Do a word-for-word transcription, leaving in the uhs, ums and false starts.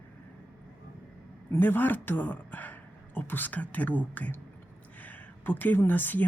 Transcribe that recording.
Не варто опускати руки, поки в нас є.